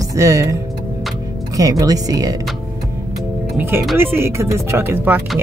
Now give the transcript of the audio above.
Can't really see it. You can't really see it because this truck is blocking it.